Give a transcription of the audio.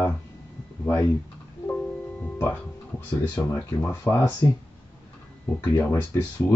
Vai, opa, vou selecionar aqui uma face, vou criar uma espessura.